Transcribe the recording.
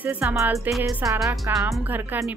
से संभालते हैं सारा काम घर का।